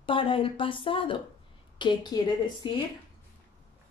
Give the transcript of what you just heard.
Para el pasado. ¿Qué quiere decir?